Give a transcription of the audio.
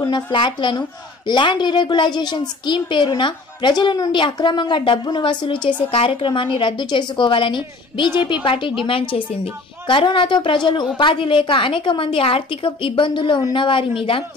ఉన్న ఫ్లాట్లను land రీరెగ్యులైజేషన్ scheme పేరున ప్రజల నుండి అక్రమంగా డబ్బును వసూలు చేసే కార్యక్రమాన్ని రద్దు చేసుకోవాలని BJP party demand చేసింది. కరోనాతో ప్రజలు ఉపాధి లేక అనేక మంది ఆర్థిక ఇబ్బందుల్లో ఉన్నవారి మీద